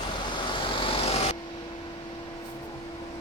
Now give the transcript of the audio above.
(no speech)